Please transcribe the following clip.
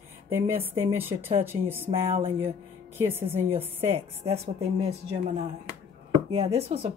They miss your touch and your smile and your kisses and your sex. That's what they miss, Gemini. Yeah, this was a